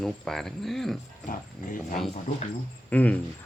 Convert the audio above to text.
นูป๋าตังนั้น ครับ ไอ้สามปลาดุกเนาะ